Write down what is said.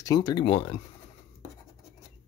1631.